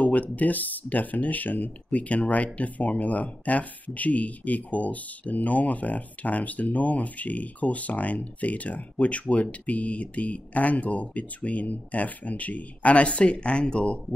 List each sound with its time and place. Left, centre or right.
0.0 s speech: left